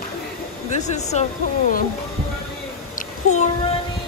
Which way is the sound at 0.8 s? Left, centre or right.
Left.